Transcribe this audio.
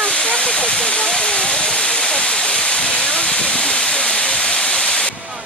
Я хочу.